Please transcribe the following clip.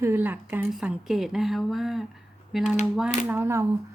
คือหลักการสังเกตนะคะว่าเวลาเราวาดแล้วเรา